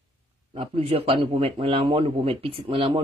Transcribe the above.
Nan plizyè fwa nou pwomèt mwen lanmò, nou pwomèt pitit mwen lanmò.